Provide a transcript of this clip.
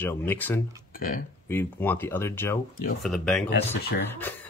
Joe Mixon. Okay. We want the other Joe for the Bengals. That's for sure.